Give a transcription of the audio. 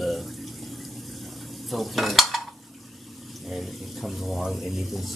The filter, and it comes along, and you can see.